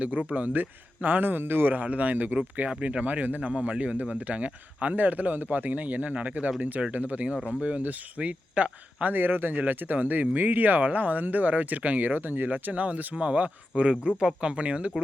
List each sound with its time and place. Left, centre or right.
0.0 s speech: right
8.2 s speech: right
9.1 s speech: right